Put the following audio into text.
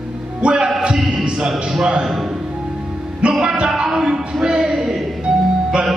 Where things are dry, no matter how you pray, but